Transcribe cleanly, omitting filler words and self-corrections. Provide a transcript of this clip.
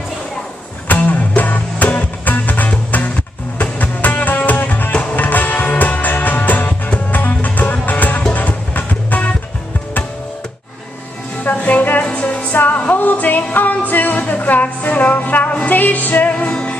The fingertips are holding onto the cracks in our foundation.